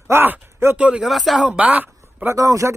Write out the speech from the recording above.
Ah, eu tô ligado, vai se arrombar pra dar um jegue.